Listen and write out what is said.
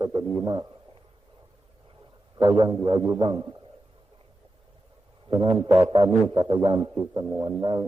ก็จะดีมาก ก็ยังเหลืออยู่บ้าง ฉะนั้นต่อไปนี้จะพยายามสืบสงวนไว้